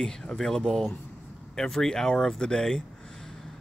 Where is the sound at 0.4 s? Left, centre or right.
Centre.